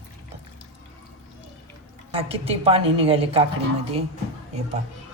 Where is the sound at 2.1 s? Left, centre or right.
Centre.